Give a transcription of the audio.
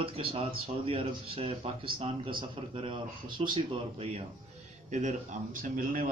के साथ सऊदी अरब से पाकिस्तान का सफ़र करे और ख़ुसूसी तौर पर यहाँ इधर हमसे मिलने।